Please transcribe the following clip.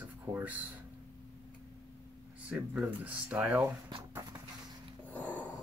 Of course. See a bit of the style.